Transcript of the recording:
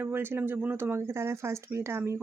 বলছিলাম যে বুনু তোমাকে তাহলে ফার্স্ট বিয়েটা আমি।